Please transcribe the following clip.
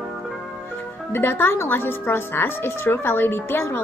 The data analysis process is through validity and